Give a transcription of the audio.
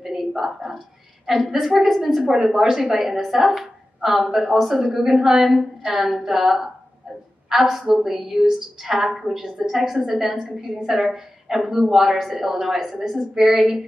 Vineet Bafna. And this work has been supported largely by NSF, but also the Guggenheim and absolutely used TAC, which is the Texas Advanced Computing Center, and Blue Waters at Illinois. So this is very